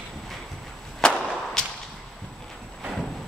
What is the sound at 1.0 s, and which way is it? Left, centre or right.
Whip, centre.